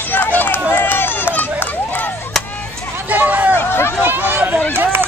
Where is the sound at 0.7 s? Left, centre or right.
Left.